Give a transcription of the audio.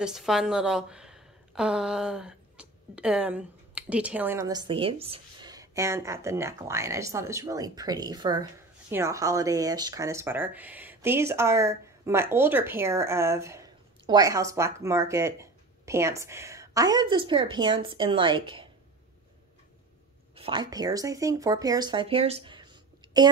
This fun little detailing on the sleeves and at the neckline. I just thought it was really pretty for, you know, a holiday-ish kind of sweater. These are my older pair of White House Black Market pants. I have this pair of pants in like 5 pairs, I think, 4 pairs, 5 pairs.